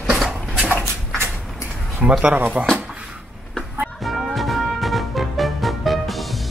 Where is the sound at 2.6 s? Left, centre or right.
Right.